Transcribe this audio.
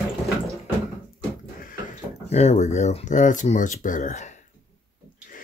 There we go. That's much better.